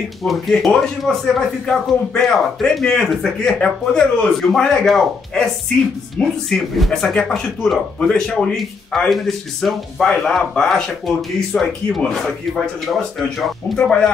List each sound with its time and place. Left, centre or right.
0.2 s speech: centre
6.2 s speech: centre
6.5 s speech: centre
13.7 s speech: centre